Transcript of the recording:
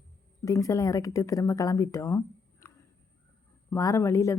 Things எல்லாம் இறக்கிட்டு திரும்ப கிளம்பிட்டோம். வார வழியில்.